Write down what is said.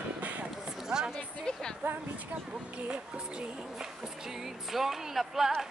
Tak zase od začátku. Bambička boky jako skříň, co na.